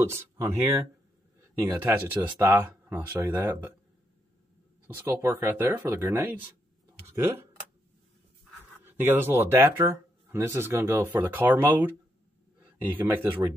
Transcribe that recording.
Bullets on here. You can attach it to his thigh, and I'll show you that. But some sculpt work right there for the grenades. Looks good. You got this little adapter, and this is going to go for the car mode. And you can make this